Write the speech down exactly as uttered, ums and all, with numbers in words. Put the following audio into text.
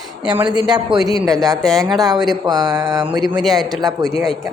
നമ്മളിതിന്റെ ആ പൊരി ഉണ്ടല്ലോ, ആ തേങ്ങയുടെ ആ ഒരു മുരിമുരിയായിട്ടുള്ള പൊരി കഴിക്കാൻ.